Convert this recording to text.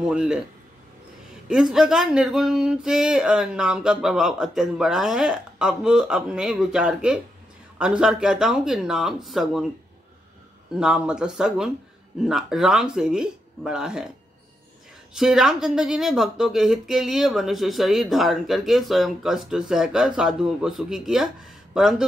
मूल्य। इस प्रकार निर्गुण से नाम का प्रभाव अत्यंत बड़ा है। अब अपने विचार के अनुसार कहता हूँ कि नाम सगुण, नाम मतलब सगुण, राम से भी बड़ा है। श्री रामचंद्र जी ने भक्तों के हित के लिए मनुष्य शरीर धारण करके स्वयं कष्ट सहकर साधुओं को सुखी किया, परंतु।